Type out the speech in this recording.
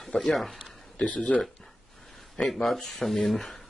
But yeah, this is it. Ain't much. I mean,